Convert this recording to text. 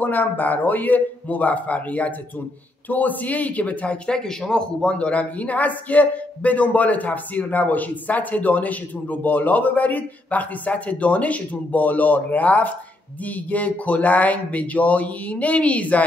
برای موفقیتتون. توصیه ای که به تک تک شما خوبان دارم این هست که به دنبال تفسیر نباشید، سطح دانشتون رو بالا ببرید. وقتی سطح دانشتون بالا رفت دیگه کلنگ به جایی نمی‌زنید.